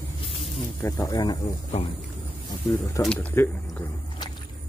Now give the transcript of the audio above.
Ini ketoke enek lubang iki, tapi rada ndelik kene.